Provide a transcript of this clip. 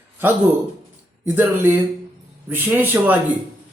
ಹಾಗೂ ಇದರಲ್ಲಿ ವಿಶೇಷವಾಗಿ.